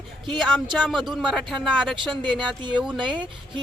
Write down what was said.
की आमच्यामधून मराठ्यांना आरक्षण देण्यात येऊ नये. ही.